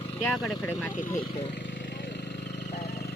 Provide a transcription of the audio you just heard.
देवाकडे कडे माती ठेवतो.